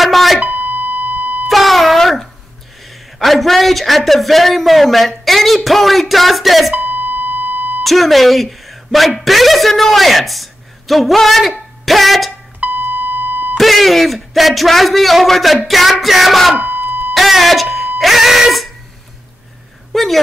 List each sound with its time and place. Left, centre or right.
0.0 s beep: centre
0.4 s beep: right
1.5 s beep: centre
3.2 s a man's voice: centre
6.7 s beep: right
7.8 s speech: centre
12.5 s beep: right
13.6 s speech: centre
16.5 s a sound: right
17.1 s a sound: centre
19.9 s a woman's voice: centre